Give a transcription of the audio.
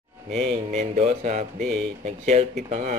Maine Mendoza update. Nag-selfie pa nga.